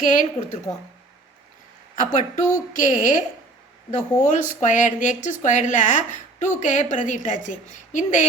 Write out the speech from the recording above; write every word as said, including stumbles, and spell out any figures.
கேன்னு கொடுத்துருக்கோம். அப்போ two k the whole square, இந்த எக்ஸ் ஸ்கொயர்டில் டூ கே பிரதிட்டாச்சு. இந்த.